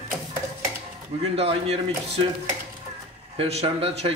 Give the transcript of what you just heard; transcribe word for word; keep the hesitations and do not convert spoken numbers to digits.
Bugün de ayın yirmi ikisi Perşembe.